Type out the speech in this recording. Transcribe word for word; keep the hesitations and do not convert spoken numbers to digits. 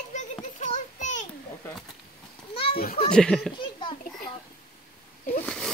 Look at this whole thing. Okay. Now we.